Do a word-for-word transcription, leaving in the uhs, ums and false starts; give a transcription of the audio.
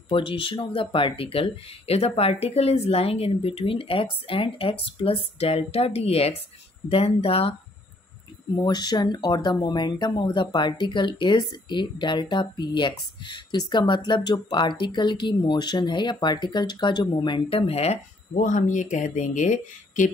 Position of the particle. If the particle is lying in between x and x plus delta dx, then the motion or the momentum of the particle is a delta px. तो इसका मतलब जो particle की motion है या particle का जो momentum है, वो हम ये कह देंगे कि।